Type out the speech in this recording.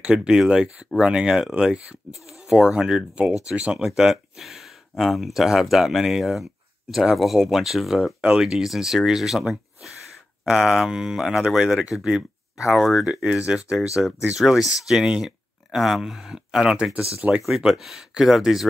Could be like running at like 400 volts or something like that. To have that many, to have a whole bunch of LEDs in series or something. Another way that it could be powered is if there's these really skinny, I don't think this is likely, but could have these